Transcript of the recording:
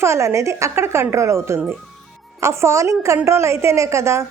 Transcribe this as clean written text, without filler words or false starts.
Fall అనేది అక్కడ control అవుతుంది. ఆ ఫాలింగ్ కంట్రోల్ అయితేనే కదా.